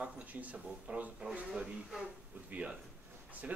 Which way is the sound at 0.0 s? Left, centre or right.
Right.